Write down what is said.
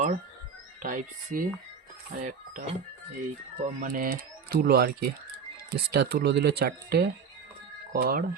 Type C, আর একটা এই মানে তুলো আর কি, এক্সট্রা তুলো দিল চারটে কর।